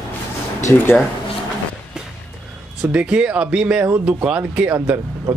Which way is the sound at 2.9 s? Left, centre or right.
Centre.